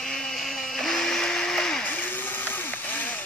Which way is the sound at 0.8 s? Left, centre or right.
Centre.